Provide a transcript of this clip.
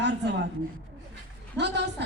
Bardzo ładnie. No to ostatnie.